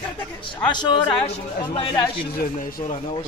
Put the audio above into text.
عاشور عاشور والله الا عاشور. عاشور هنا.